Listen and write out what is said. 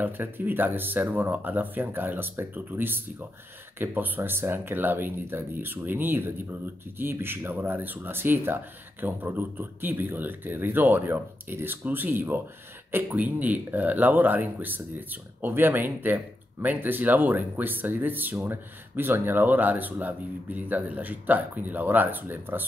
Altre attività che servono ad affiancare l'aspetto turistico, che possono essere anche la vendita di souvenir, di prodotti tipici, lavorare sulla seta, che è un prodotto tipico del territorio ed esclusivo, e quindi lavorare in questa direzione. Ovviamente, mentre si lavora in questa direzione, bisogna lavorare sulla vivibilità della città e quindi lavorare sulle infrastrutture.